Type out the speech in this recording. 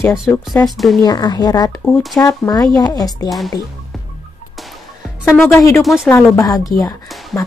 Sukses dunia akhirat, ucap Maia Estianty. Semoga hidupmu selalu bahagia.